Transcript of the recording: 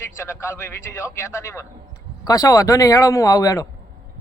ઠીક છે ને, કાલ ભાઈ વેચી જાઓ, કહેતા નહીં મને. કશો વાંધો નહીં, હેડો હું આવું, હેડો.